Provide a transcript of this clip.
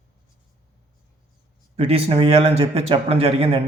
Petition వేయాలని చెప్పి చెప్పడం జరిగిందండి.